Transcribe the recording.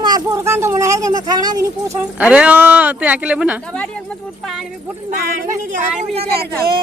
अरे ओ तो यहाँ के लिए बना। पानी भी नहीं दिया।